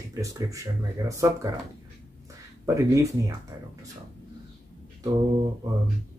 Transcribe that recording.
Prescription वगैरह सब करा लिया, पर रिलीफ नहीं आता है डॉक्टर साहब। तो।